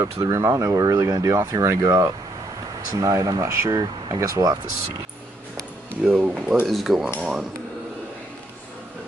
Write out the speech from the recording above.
Up to the room. I don't know what we're really gonna do. I don't think we're gonna go out tonight. I'm not sure. I guess we'll have to see. Yo, what is going on?